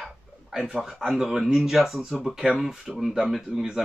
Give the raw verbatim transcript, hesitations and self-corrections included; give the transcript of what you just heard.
einfach andere Ninjas und so bekämpft und damit irgendwie sein